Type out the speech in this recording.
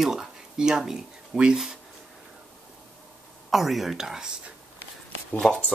Vanilla, yummy, with Oreo dust. Lots.